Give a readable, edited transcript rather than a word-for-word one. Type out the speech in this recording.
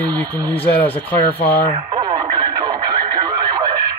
You can use that as a clarifier. Okay, Tom, thank you very much.